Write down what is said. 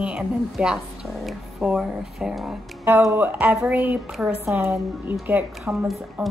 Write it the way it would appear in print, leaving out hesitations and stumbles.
An ambassador for Fayra. So every person you get comes